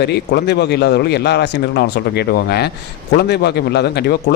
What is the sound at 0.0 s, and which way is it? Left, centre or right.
A man's voice, left.